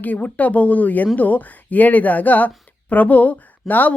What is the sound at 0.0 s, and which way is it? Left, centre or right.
Speech, left.